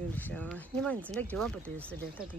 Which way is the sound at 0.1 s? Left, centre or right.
Centre.